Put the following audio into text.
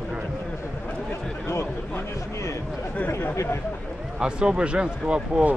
Особы женского пола.